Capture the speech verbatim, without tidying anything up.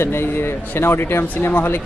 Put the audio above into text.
এই যে সেনা অডিটোরিয়াম সিনেমা হলে।